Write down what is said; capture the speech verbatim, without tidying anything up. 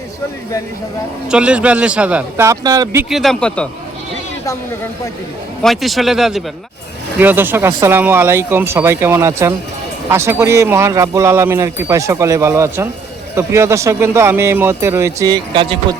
চল্লিশ বিয়াল্লিশ হাজার। চল্লিশ বিয়াল্লিশ হাজার। তা আপনার বিক্রি দাম কত? বিক্রির দাম মনে করেন পঁয়ত্রিশ। পঁয়ত্রিশ হলে দেওয়া দিবেন না? প্রিয় দর্শক, আসসালামু আলাইকুম। সবাই কেমন আছেন? আশা করি মহান রাব্বুল আলমিনের কৃপায় সকলে ভালো আছেন। তো প্রিয় দর্শকবৃন্দ, আমি এই মুহূর্তে রয়েছি গাজীপুর।